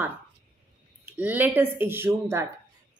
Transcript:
Let us assume that.